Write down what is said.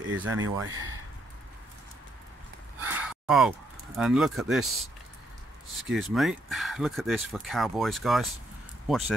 It is anyway. Oh, and look at this. Excuse me. Look at this for cowboys, guys. Watch this.